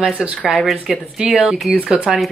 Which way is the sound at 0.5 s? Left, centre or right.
Centre.